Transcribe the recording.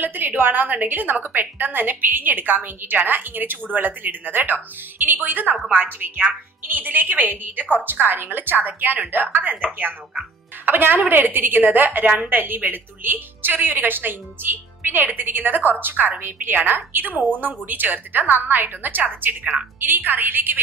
വെള്ളത്തിൽ ഇടുവാണെന്നുണ്ടെങ്കിൽ നമുക്ക് പെട്ടെന്ന് തന്നെ പിഴിഞ്ഞെടുക്കാൻ വേണ്ടിയിട്ടാണ് ഇങ്ങനെ ചൂടുവെള്ളത്തിൽ ഇടുന്നത് കേട്ടോ. ഇനിയിപ്പോ ഇത് നമുക്ക് മാറ്റി വെക്കാം. ഇനി ഇതിലേക്ക് വേണ്ടിയിട്ട് കുറച്ച് കാര്യങ്ങൾ ചതയ്ക്കാനുണ്ട്, അതെന്തൊക്കെയാന്ന് നോക്കാം. അപ്പൊ ഞാനിവിടെ എടുത്തിരിക്കുന്നത് 2 അല്ലി വെളുത്തുള്ളി, ചെറിയൊരു കഷ്ണം ഇഞ്ചി, പിന്നെ എടുത്തിരിക്കുന്നത് കുറച്ച് കറിവേപ്പിലയാണ്. ഇത് മൂന്നും കൂടി ചേർത്തിട്ട് നന്നായിട്ടൊന്ന് ചതച്ചെടുക്കണം. ഇനി ഈ കറിയിലേക്ക്